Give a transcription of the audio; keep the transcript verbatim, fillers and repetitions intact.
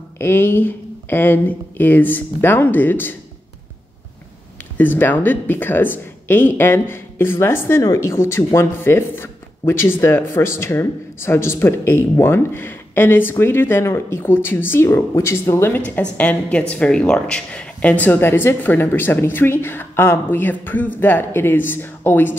A n is bounded, is bounded because A n is less than or equal to one fifth, which is the first term, so I'll just put A one, and is greater than or equal to zero, which is the limit as n gets very large. And so that is it for number seventy-three. Um, we have proved that it is always